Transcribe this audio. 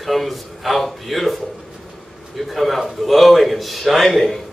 Comes out beautiful. You come out glowing and shining.